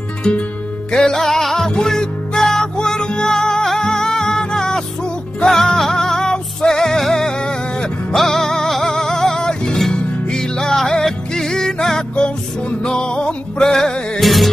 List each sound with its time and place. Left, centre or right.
0.9 s music: centre
14.2 s music: centre